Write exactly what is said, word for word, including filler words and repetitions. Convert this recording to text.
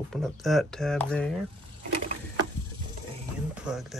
Open up that tab there and plug that.